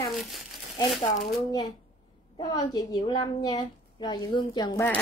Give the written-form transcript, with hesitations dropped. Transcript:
Em còn luôn nha. Cảm ơn chị Diệu Lâm nha. Rồi Gương Trần 3.